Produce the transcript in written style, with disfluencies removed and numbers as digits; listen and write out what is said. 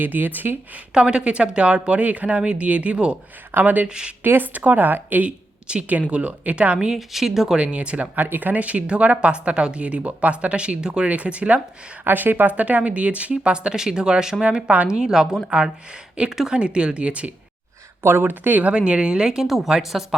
দিয়েছি। Tomato ketchup দেওয়ার পরে এখানে আমি দিয়ে দিব আমাদের টেস্ট করা এই চিকেনগুলো, এটা আমি সিদ্ধ করে নিয়েছিলাম। আর এখানে সিদ্ধ করা পাস্তাটাও দিয়ে দিব। পাস্তাটা সিদ্ধ করে রেখেছিলাম আর সেই পাস্তাটা আমি দিয়েছি। পাস্তাটা সিদ্ধ করার সময় আমি পানি, লবণ আর একটুখানি তেল দিয়েছি। পরবর্তীতে এভাবে নেড়ে নিলেই কিন্তু হোয়াইট সস।